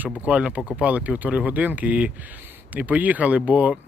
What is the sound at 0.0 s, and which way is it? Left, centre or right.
Speech, right.